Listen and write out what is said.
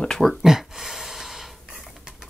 Much work.